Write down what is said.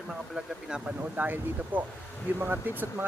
Mga vlog na pinapanood dahil dito po yung mga tips at mga